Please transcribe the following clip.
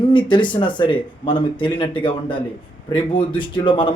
ఎన్ని తెలిసినా సరే మనము తెలియనట్టుగా ఉండాలి. ప్రభు దృష్టిలో మనం.